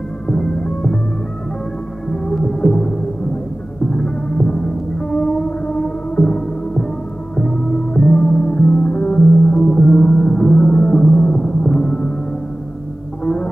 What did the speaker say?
(no speech)